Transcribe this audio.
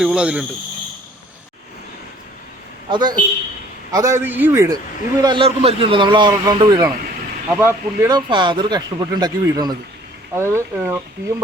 അതിലുണ്ട്. അതായത് ഈ വീട് എല്ലാവർക്കും പരിചയമുണ്ട്. നമ്മൾ ആറെണ്ണ വീടാണ്. അപ്പോൾ ആ പുള്ളിയുടെ ഫാദർ കഷ്ടപ്പെട്ടുണ്ടാക്കിയ വീടാണിത്. അതായത് PM.